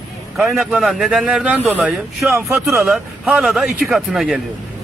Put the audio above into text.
Kaynaklanan nedenlerden dolayı şu an faturalar hala da iki katına geliyor.